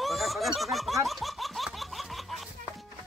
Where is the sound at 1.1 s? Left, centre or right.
Centre.